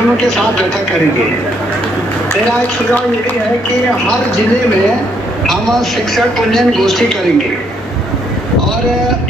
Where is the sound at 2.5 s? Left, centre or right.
Centre.